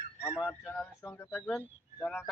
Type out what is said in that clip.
আমার চ্যানেলের সঙ্গে থাকবেন। চ্যানেলটা।